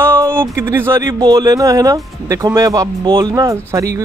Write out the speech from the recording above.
कितनी सारी बॉल है ना, है ना। देखो मैं अब बॉल ना सारी।